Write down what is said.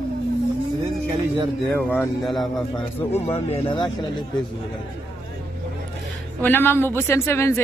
Sihlala ejardini eyi-one nalaba bafana, so umama yena akahlala le phezulu kanje. Wena mama ubusemsebenzini?